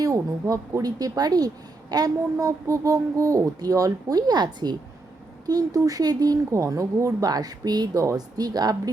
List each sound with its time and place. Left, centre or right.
0.0 s speech: right
5.5 s speech: right